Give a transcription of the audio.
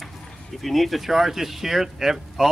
If you need to charge this chair, all